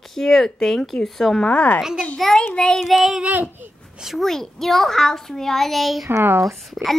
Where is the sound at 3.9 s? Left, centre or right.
Centre.